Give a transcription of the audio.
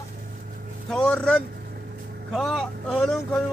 ተወረን ከእህሉን።